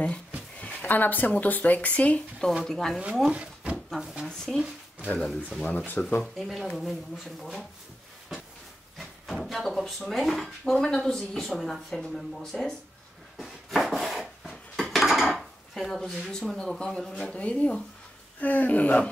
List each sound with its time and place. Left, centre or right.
0.6 s a sound: left
0.8 s speech: left
2.6 s speech: centre
4.0 s speech: centre
4.3 s speech: centre
5.7 s speech: left
6.2 s speech: centre
8.9 s speech: centre
13.4 s a sound: centre
14.8 s dishes: centre
15.7 s speech: centre; by 19.0 s left